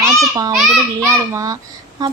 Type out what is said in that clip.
பார்த்துப்பான், அவன் கூட விளையாடுவான்.